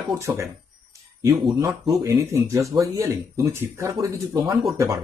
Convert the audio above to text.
করছো কেন? You would not prove anything just by yelling. তুমি চিৎকার করে কিছু প্রমাণ করতে পারবে।